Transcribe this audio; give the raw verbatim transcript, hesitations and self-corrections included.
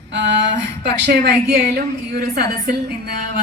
പക്ഷേ വൈകിയായാലും ഈ ഒരു സദസ്സിൽ ഇന്ന്.